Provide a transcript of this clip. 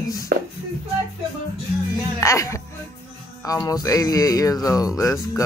Almost 88 years old. Let's go.